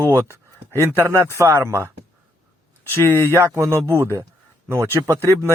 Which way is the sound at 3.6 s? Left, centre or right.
Right.